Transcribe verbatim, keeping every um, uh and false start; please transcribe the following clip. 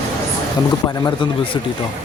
നമുക്ക് പനമരത്തുനിന്ന് ബസ് കിട്ടിട്ടോ.